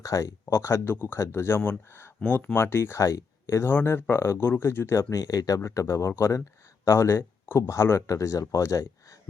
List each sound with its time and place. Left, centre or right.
0.0 s speech: left
3.7 s speech: left
5.1 s speech: left